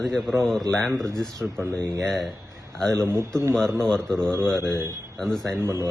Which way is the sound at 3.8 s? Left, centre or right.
Centre.